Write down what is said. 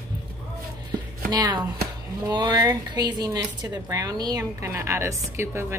Now, more craziness to the brownie. I'm gonna add a scoop of